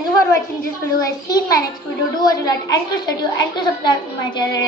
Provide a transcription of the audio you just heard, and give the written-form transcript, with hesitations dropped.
Thank you for watching this video guys. See you in my next video. Do watch that and to study and to subscribe to my channel.